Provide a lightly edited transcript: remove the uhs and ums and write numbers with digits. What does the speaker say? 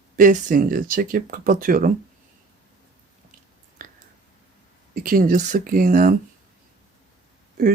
5 zincir çekip kapatıyorum. İkinci sık iğnem.